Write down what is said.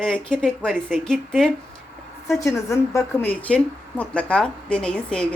Kepek var ise gitti. Saçınızın bakımı için mutlaka deneyin sevgili.